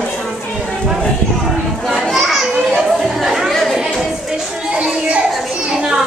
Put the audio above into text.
Fishes in here.